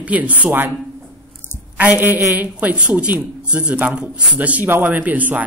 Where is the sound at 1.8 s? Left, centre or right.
Right.